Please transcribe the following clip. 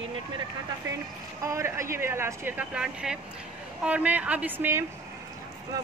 Net में रखा था फ्रेंड। और ये मेरा लास्ट ईयर का प्लांट है और मैं अब इसमें